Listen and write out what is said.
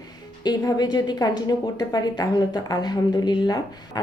এইভাবে যদি কন্টিনিউ করতে পারি তাহলে তো আলহামদুলিল্লাহ।